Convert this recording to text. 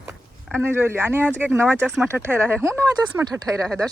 અને જોઈ લ્યો, આને આજ કંઈક નવા ચશ્મા ઠઠાઈ રહે. હું નવા ચશ્મા ઠઠાઈ રહે?